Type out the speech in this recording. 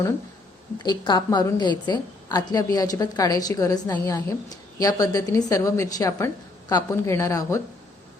म्हणून एक काप मारून घ्यायचे. आतल्या बिया अजिबात काढायची गरज नाही आहे. या पद्धतीने सर्व मिरची आपण कापून घेणार आहोत.